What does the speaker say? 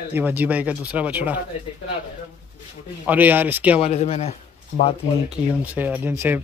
ये वज्जी भाई का दूसरा बछड़ा। अरे यार इसके हवाले से मैंने बात नहीं की उनसे, जिनसे।